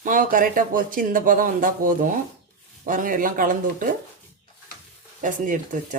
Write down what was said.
மாவு கரெக்டாக போச்சு. இந்த பதம் வந்தால் போதும். பாருங்கள், எல்லாம் கலந்து விட்டு பிசைஞ்சு எடுத்து வச்சா.